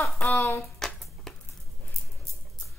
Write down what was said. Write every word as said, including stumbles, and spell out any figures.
Uh-oh.